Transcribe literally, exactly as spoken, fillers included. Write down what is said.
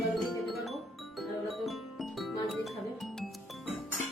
আলু দিয়ে খেতে পারবো, আর ওরা তো মাছ দিয়ে খাবে।